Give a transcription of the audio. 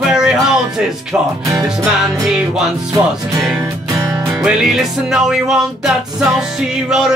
Where he holds his court. This man, he once was king. Will he listen? No, he won't. That's all she wrote.